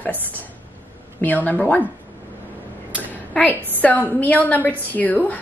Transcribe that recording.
Breakfast. Meal number one. All right, so meal number two.